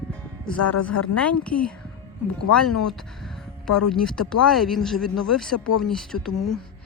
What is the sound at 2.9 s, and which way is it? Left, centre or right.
Speech, centre.